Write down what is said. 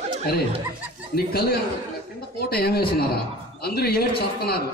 అరే నీ కళ్ళు కనపడుతున్నా, కింద ఫోటో ఏం వేస్తున్నారా? అందరూ ఏడు చేస్తున్నారు.